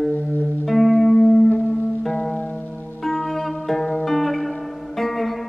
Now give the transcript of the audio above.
(no speech)